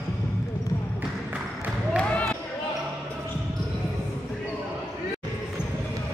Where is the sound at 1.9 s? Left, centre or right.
Centre.